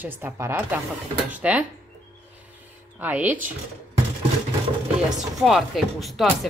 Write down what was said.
Acest aparat, am făcut pește. Aici. Ies foarte gustoase.